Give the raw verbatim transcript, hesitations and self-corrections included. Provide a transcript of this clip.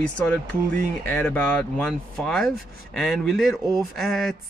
We started pulling at about one five and we let off at